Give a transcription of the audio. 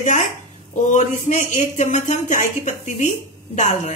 जाए। और इसमें 1 चम्मच हम चाय की पत्ती भी डाल रहे हैं।